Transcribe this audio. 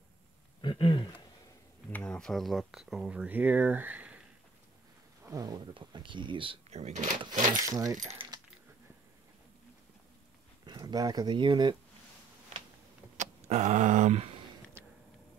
Now if I look over here, oh, where to put my keys? Here we go with the flashlight. The back of the unit.